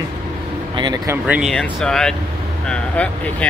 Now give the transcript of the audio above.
I'm gonna come bring you inside. Oh, you can't.